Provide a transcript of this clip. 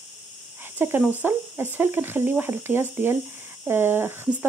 حتى كنوصل أسفل، كنخلي واحد القياس ديال 15.